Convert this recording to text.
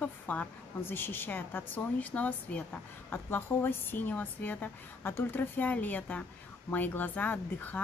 Фар. Он защищает от солнечного света, от плохого синего света, от ультрафиолета. Мои глаза отдыхают.